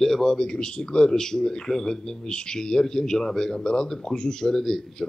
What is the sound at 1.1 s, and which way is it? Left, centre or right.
Speech, centre.